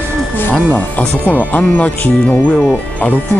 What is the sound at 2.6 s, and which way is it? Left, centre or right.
Speech, left.